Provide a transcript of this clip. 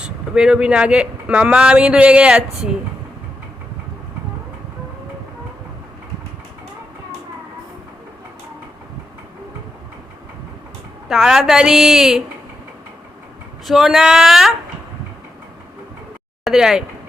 বেরোবি না আগে। মামা, আমি কিন্তু রেগে যাচ্ছি। তাড়াতাড়ি সোনা, তাড়াতাড়ি আয়।